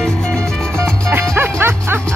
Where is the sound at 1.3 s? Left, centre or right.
Right.